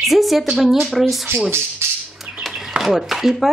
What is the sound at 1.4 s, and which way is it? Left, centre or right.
Speech, right.